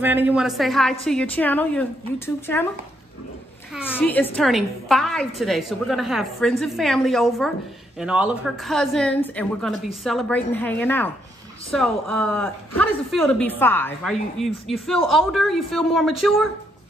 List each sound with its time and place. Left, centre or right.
0.0 s a woman's voice: centre
3.7 s a woman's voice: centre